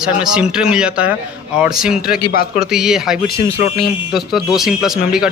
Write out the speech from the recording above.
Side में SIM tray मिल जाता है। और सिम ट्रे की बात करो तो ये hybrid SIM slot नहीं है दोस्तों, 2 SIM plus memory card.